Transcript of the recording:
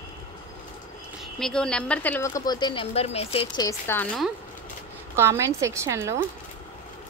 మీకు నెంబర్ తెలియకపోతే number message చేస్తాను కామెంట్ సెక్షన్లో.